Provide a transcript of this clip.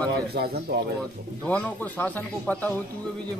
शासन तो दोनों को शासन को पता होते हुए भी।